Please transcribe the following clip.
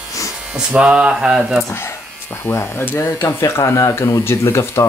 صباح هذا صباح واعر. هذا كنفيق أنا كنوجد القفطان.